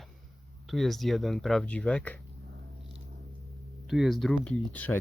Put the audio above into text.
Tu jest jeden prawdziwek. Tu jest drugi i trzeci.